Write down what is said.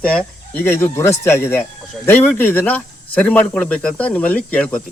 ಈಗ ಇದು ದುರಸ್ತಿ ಆಗಿದೆ. ದಯವಿಟ್ಟು ಇದನ್ನು ಸರಿ ಮಾಡಿಕೊಡ್ಬೇಕಂತ ನಿಮ್ಮಲ್ಲಿ ಕೇಳ್ಕೊತೀನಿ.